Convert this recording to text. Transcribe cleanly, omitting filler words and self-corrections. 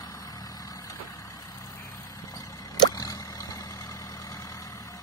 (no speech)